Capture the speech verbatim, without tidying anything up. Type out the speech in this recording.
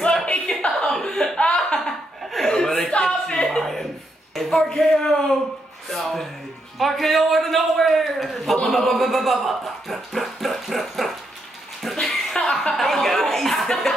Let me go! Ah, I'm gonna get you, Stop it. Ryan. R K O! R K O out of nowhere! Hey guys!